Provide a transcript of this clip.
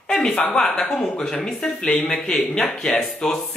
E mi fa: guarda, comunque c'è Mr. Flame che mi ha chiesto se